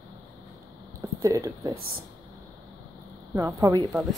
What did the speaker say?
A third of this. No, probably about the